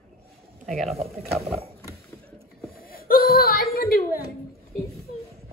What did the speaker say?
I gotta hold the cup up. Oh, I wonder what.